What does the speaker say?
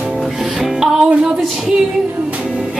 Our love is here.